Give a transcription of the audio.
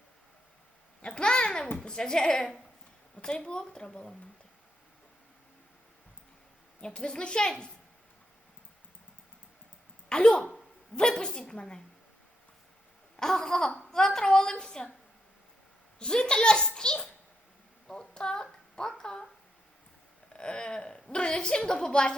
Як мене не випустять. Оцей блок треба ламати. Як ви знущаєтесь? Алло, випустіть мене. Ага, затролився. Житель Остів? Ну так, пока. Друзі, всім до побачення.